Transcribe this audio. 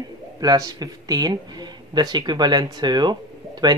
Plus 15, that's equivalent to